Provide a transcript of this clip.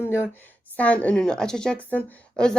Diyor. Sen önünü açacaksın.